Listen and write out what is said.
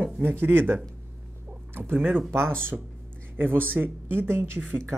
Minha querida, o primeiro passo é você identificar.